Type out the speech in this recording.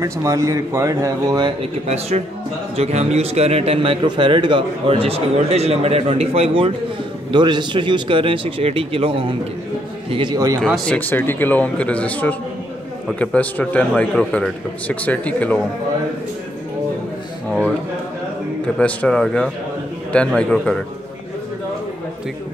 हमारे लिए रिक्वायर्ड है वो है एक कैपेसिटर जो कि हम यूज़ कर रहे हैं 10 माइक्रोफैरेड का और जिसकी वोल्टेज लिमिट है 25 वोल्ट। दो रजिस्टर यूज़ कर रहे हैं 680 किलो ओम के, ठीक है जी। और यहाँ से 680 किलो ओम के रजिस्टर और कैपेसिटर 10 माइक्रोफैरेड का, 680 किलो ओम और कैपेसिटर आ गया 10 माइक्रोफैरेड, ठीक।